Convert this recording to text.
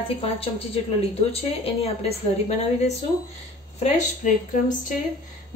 5 ચમચી જેટલો લીધો છે. એની આપણે સ્લરી બનાવી લઈશું. Fresh bread crumbs છે.